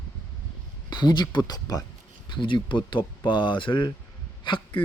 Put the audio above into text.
부직포 텃밭, 부직포 텃밭을 학교.